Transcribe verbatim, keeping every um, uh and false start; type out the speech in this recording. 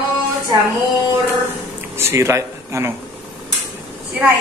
Jamur Sirai anu. Sirai.